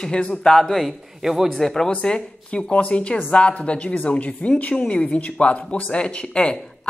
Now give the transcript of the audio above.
Resultado aí. Eu vou dizer para você que o quociente exato da divisão de 21.024 por 7 é